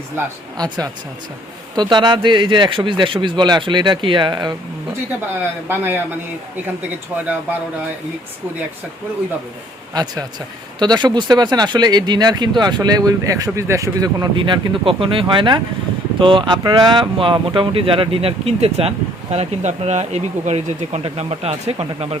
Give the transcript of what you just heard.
Last. আচ্ছা আচ্ছা আচ্ছা। তো তারা যে এই যে 100 পিস 150 পিস বলে, আসলে এটা কি যেটা বানায়া মানে এখান থেকে 6টা 12টা মিক্স করে একসাথে করে ওইভাবে দেয়। আচ্ছা আচ্ছা। তো দর্শক বুঝতে পারছেন, আসলে এই ডিনার কিন্তু আসলে ওই 100 পিস 150 পিসের কোনো ডিনার কিন্তু কখনোই হয় না। তো আপনারা মোটামুটি যারা ডিনার কিনতে চান তারা কিন্তু আপনারা এবি কুকারিজের যে কন্ট্যাক্ট নাম্বারটা আছে, কন্ট্যাক্ট নাম্বার।